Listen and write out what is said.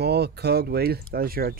Small cogged wheel, that is your